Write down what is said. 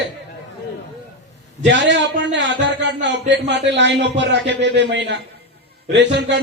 જ્યારે આપણને આધાર કાર્ડના અપડેટ માટે લાઈન ઉપર રાખે 2-2 મહિના, રેશન કાર્ડ.